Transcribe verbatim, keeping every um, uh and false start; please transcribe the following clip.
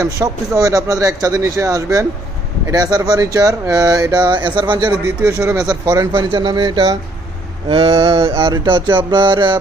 সব কিছু পাবেন আপনাদের এক ছাদের নিচে আসবেন। এটা এসআর ফার্নিচার, এটা এসআর ফার্নিচারের দ্বিতীয় showroom, SR foreign furniture নামে এটা। আহ, আর এটা হচ্ছে আপনার।